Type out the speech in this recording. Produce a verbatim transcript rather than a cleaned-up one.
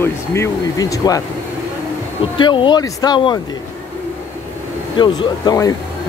dois mil e vinte e quatro. O teu olho está onde? Teus estão aí.